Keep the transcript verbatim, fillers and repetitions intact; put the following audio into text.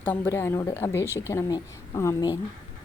തമ്പുരാനോട് അപേക്ഷിക്കണമേ. ആമേൻ.